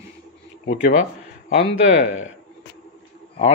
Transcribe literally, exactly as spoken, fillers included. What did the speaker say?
ஓகேவா? அந்த.